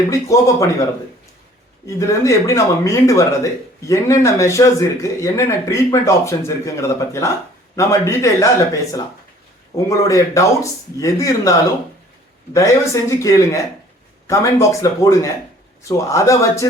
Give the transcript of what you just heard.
எப்படி கோப்பப் பண்ணி வர்றது, இதுலேருந்து எப்படி நம்ம மீண்டு வர்றது, என்னென்ன மெஷர்ஸ் இருக்கு, என்னென்ன ட்ரீட்மெண்ட் ஆப்ஷன்ஸ் இருக்குங்கிறத பற்றிலாம் நம்ம டீட்டெயிலாக அதில் பேசலாம். உங்களுடைய டவுட்ஸ் எது இருந்தாலும் தயவு செஞ்சு கேளுங்க, கமெண்ட் பாக்ஸில் போடுங்க. ஸோ அதை வச்சு.